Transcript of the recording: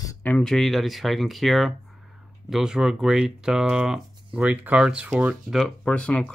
MJ that is hiding here. Those were great, great cards for the personal.